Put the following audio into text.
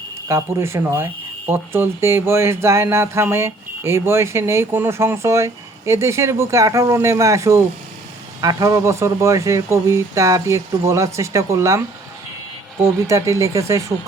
কাপুরুষে নয়। পথ চলতে এই বয়স যায় না থামে, এই বয়সে নেই কোনো সংশয়, এ দেশের বুকে 18 নেমে আসুক। 18 বছর বয়সের কবিতাটি একটু বলার চেষ্টা করলাম। কবিতাটি লিখেছে।